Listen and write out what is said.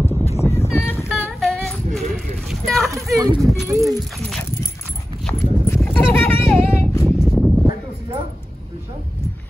To see.